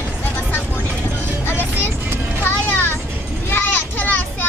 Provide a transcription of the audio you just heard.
We have a song about them, you know. And you see, Kaya, tell her say.